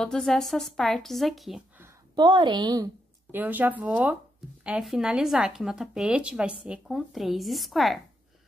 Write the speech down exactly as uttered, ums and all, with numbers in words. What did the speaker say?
Todas essas partes aqui. Porém, eu já vou, é, finalizar que meu tapete vai ser com três square.